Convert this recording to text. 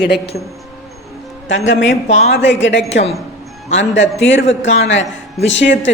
கிடைக்கும் தங்கமே, பாதை கிடைக்கும். அந்த தீர்வுக்கான விஷயத்தை.